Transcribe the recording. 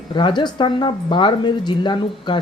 રાજસ્થાનના બારમેર જિલ્લાનું.